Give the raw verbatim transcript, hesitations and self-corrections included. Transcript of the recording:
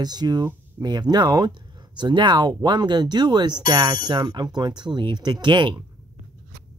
As you may have known. So now, what I'm gonna do is that um, I'm going to leave the game.